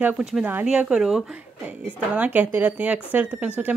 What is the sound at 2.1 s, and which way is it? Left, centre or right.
Speech, right.